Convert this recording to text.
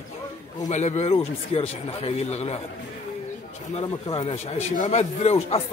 وما على بالوش مسكين راه حنا خايلين الغلا، حنا راه ما كرهناش، عايشين مع الدراوش أصلا.